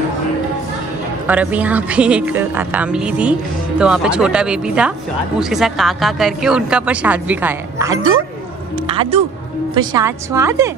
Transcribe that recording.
और अभी यहाँ पे एक फैमिली थी, तो वहाँ पे छोटा बेबी था, उसके साथ काका करके उनका प्रसाद भी खाया। आदू आदू प्रसाद स्वाद है।